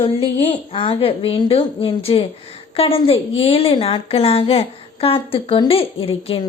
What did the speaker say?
சொல்லியே ஆக வேண்டும் என்று கடந்த 7 நாட்களாக காத்து கொண்டு இருக்கின்றேன்.